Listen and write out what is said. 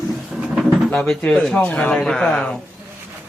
เราไปเจอช่องอะไรหรือเปล่า